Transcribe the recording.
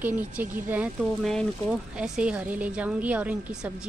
के नीचे गिर रहे हैं, तो मैं इनको ऐसे ही हरे ले जाऊंगी और इनकी सब्जी।